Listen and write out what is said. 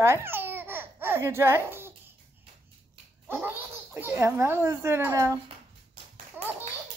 Try? You gonna try? Look at Aunt Madeline's doing it now.